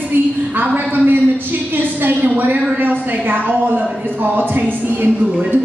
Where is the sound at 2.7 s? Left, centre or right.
Right.